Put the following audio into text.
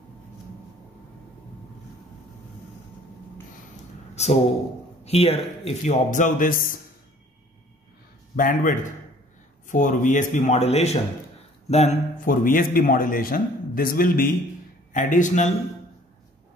So here if you observe this bandwidth for VSB modulation, then for VSB modulation this will be additional